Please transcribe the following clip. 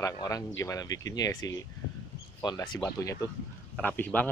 Orang-orang gimana bikinnya ya si fondasi batunya tuh rapih banget.